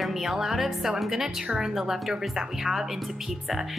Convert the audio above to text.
Meal out of, so I'm gonna turn the leftovers that we have into pizza.